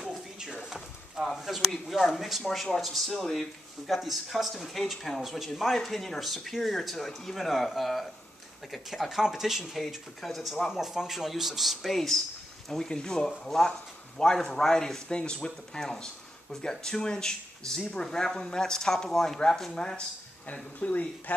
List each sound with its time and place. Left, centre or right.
0.0 s speech: centre
20.5 s speech: left